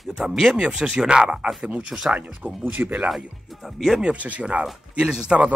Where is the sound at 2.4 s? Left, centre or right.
Right.